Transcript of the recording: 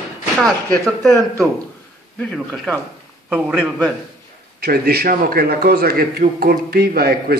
Caschi, stai attento! Invece non cascavo, proprio correva bene. Cioè diciamo che la cosa che più colpiva è